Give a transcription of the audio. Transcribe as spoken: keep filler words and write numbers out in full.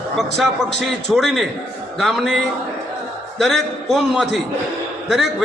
પક્ષાપક્ષી છોડીને ગામની દરેક કોમમાંથી દરેક.